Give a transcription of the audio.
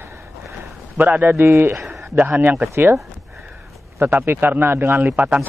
Berada di dahan yang kecil, tetapi karena dengan lipatan.